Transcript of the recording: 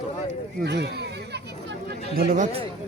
জি, ধন্যবাদ।